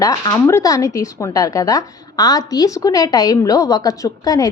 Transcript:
అమృతాన్ని తీసుకుంటారు కదా, ఆ తీసుకునే టైంలో ఒక చుక్క అనేది.